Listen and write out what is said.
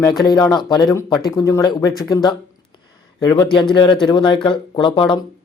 മേഖലയിലാണ് പലരും പട്ടിക്കുഞ്ഞുങ്ങളെ ഉപേക്ഷിക്കുന്നത്. 75-ലേറെ തെരുവ് നായ്ക്കൾ കുളപ്പാടം,